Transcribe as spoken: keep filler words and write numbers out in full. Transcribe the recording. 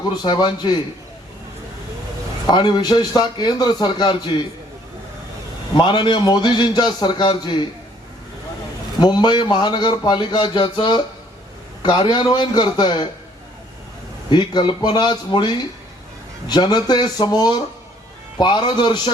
ठाकूर साहेबांची आणि विशेषतः केंद्र सरकारची, माननीय मोदीजींच्या सरकारची, मुंबई महानगरपालिका ज्याचं कार्यान्वयन करत आहे, ही कल्पनाच मुळी जनतेसमोर पारदर्शक.